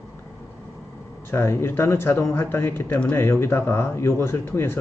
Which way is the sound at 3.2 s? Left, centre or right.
Left.